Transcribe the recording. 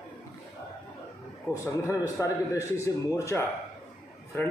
को संगठन विस्तार की दृष्टि से मोर्चा फ्रंट।